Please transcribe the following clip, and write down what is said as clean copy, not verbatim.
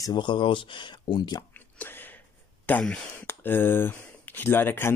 Woche raus. Und ja. Dann, leider kein